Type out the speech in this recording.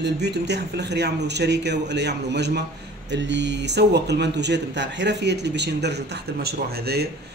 ال but نتاعهم في الآخر يعملوا شركة ولا يعملوا مجمع اللي يسوق المنتوجات نتاع الحرفيات اللي باش يندرجوا تحت المشروع هذايا.